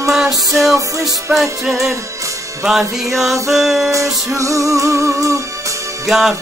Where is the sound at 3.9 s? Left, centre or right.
Right.